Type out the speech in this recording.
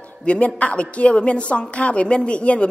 វាមានអវិជ្ជា វាមានសង្ខារ វាមានវិញ្ញាណ។